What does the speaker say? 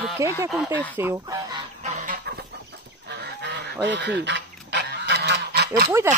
O que que aconteceu? Olha aqui. Eu pus